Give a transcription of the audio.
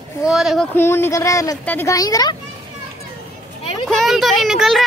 वो देखो खून निकल रहा है लगता है, दिखाई जरा। खून तो नहीं निकल रहा।